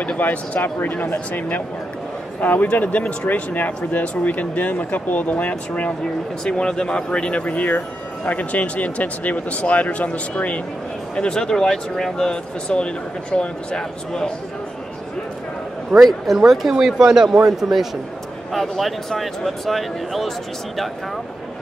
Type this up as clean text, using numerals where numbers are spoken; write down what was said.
Device that's operating on that same network. We've done a demonstration app for this where we can dim a couple of the lamps around here. You can see one of them operating over here. I can change the intensity with the sliders on the screen. And there's other lights around the facility that we're controlling with this app as well. Great. And where can we find out more information? The Lighting Science website, lsgc.com.